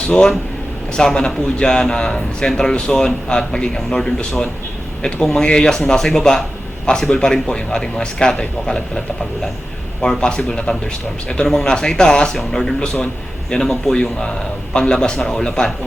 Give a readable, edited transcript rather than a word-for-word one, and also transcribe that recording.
Luzon, kasama na po dyan ang Central Luzon at maging ang Northern Luzon. Ito pong mga areas na nasa ibaba, possible pa rin po yung ating mga scattered o kalat-kalat na pag-ulan or possible na thunderstorms. Ito namang nasa itaas, yung Northern Luzon, yan naman po yung panglabas na kaulapan.